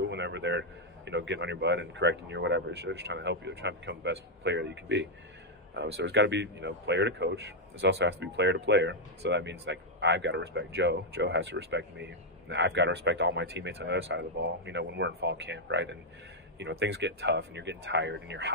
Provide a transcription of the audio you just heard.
Whenever they're, getting on your butt and correcting you or whatever, they're just trying to help you. They're trying to become the best player that you can be. So there's got to be, player to coach. This also has to be player to player. So that means, like, I've got to respect Joe. Joe has to respect me. And I've got to respect all my teammates on the other side of the ball. When we're in fall camp, right? And, things get tough and you're getting tired and you're hot.